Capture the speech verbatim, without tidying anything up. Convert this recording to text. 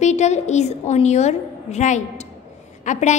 Hospital is on your right. આપણા.